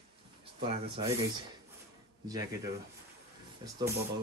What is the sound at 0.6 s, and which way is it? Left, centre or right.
Speech, centre.